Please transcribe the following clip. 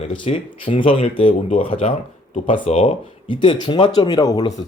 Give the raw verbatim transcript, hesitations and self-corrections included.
그치? 중성일 때 온도가 가장 높았어. 이때 중화점이라고 불렀어.